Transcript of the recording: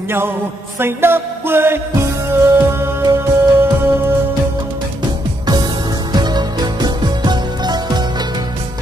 Nhau xây đắp quê hương.